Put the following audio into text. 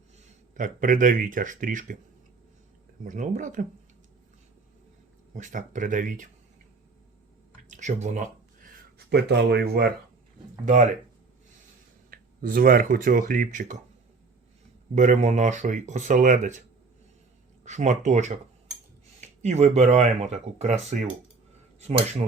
Так, придавіть аж трішки. Можна обрати. Ось так придавіть, щоб воно впитало і вверх. Далі. Зверху цього хлібчика беремо наш оселедець, шматочок і вибираємо таку красиву, смачну.